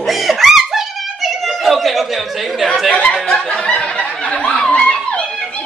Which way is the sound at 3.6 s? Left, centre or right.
Left.